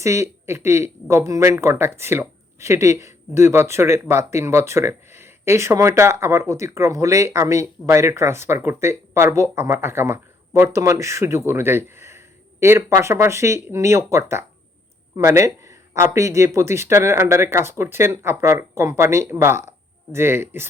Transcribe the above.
একটি government contract ছিল, সেটি 2 বছরের বা 3 বছরের। এই সময়টা আমার অতিক্রম হলেই আমি বাইরে ট্রান্সফার করতে পারবো আমার আকামা বর্তমান সুযোগ অনুযায়ী। এর পাশাপাশি নিয়োগকর্তা, মানে আপনি যে প্রতিষ্ঠানের আন্ডারে কাজ করছেন, আপনার কোম্পানি বা যে